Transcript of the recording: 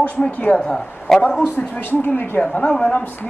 होश में किया था और उस सिचुएशन के लिए किया था ना, when I am.